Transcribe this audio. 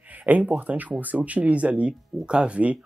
É importante que você utilize ali o KV.